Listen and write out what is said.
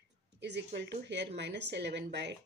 is equal to here minus 11 by